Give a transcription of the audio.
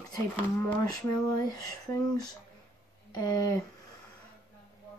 Type of marshmallow-ish things.